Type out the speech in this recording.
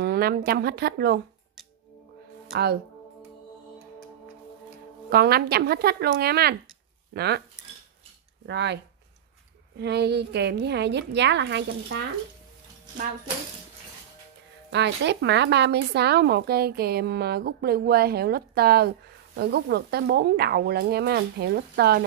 500 hết hết luôn. Ừ. Còn 500 hết hết luôn em anh. Đó. Rồi. Hai kèm với hai vít giá là 280. Bao ship. Rồi tiếp mã 36, một cây kìm rút ly quê hiệu Luster. Rồi rút được tới 4 đầu là nghe mấy anh, hiệu Luster.